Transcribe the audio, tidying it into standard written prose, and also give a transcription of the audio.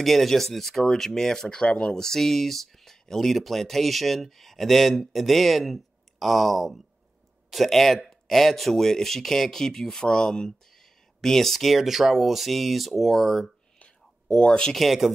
Again, it's just to discourage men from traveling overseas and leave the plantation. And then to add to it, if she can't keep you from being scared to travel overseas, or if she can't